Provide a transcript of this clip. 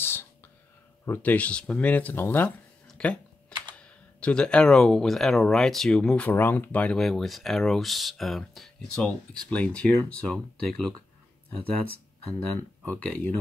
Rotations per minute and all that. Okay. To the arrow with arrow right, you move around, by the way, with arrows. It's all explained here, so take a look at that. And then, okay, you know.